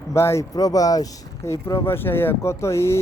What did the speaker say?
ভাই প্রবাস, এই প্রবাসে আইয়া কতই।